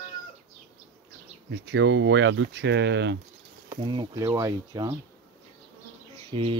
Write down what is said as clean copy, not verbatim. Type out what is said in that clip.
Deci eu voi aduce un nucleu aici și